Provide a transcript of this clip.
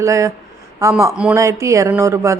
ஆமாம், 3200 ரூபாய்.